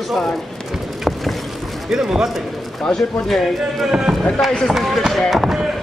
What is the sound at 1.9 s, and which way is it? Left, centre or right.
Speech, centre.